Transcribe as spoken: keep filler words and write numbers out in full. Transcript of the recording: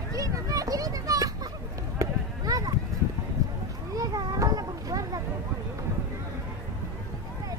Nada. Tenía que agarrarla con cuerda.